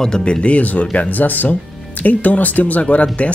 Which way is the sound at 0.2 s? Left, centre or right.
Left.